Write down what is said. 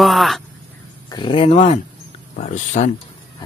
Wah, keren teman. Barusan.